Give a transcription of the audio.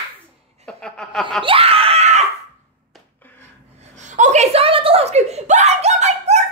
Yes! Okay, sorry about the last scream, but I got my first.